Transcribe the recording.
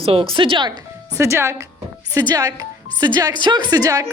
Soğuk. Sıcak. Sıcak. Sıcak. Sıcak. Çok sıcak.